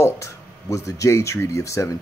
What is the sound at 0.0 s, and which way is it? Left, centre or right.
Speech, left.